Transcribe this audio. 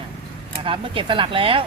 นะครับ เมื่อเก็บสลักแล้ว